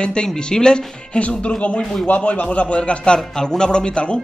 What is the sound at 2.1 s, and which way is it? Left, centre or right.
Speech, left.